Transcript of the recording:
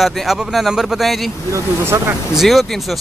आते हैं। आप अपना नंबर बताएं जी। 0317। 0300।